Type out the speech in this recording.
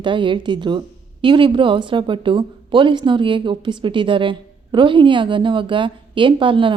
ಅಂತ ಹೇಳ್ತಿದ್ರು. ಇವರಿಬ್ಬರು ಅವಸರಪಟ್ಟು ಪೊಲೀಸ್ನವ್ರಿಗೆ ಒಪ್ಪಿಸ್ಬಿಟ್ಟಿದ್ದಾರೆ. ರೋಹಿಣಿ ಹಾಗನ್ನುವಾಗ ಏನು ಪಾಲನ.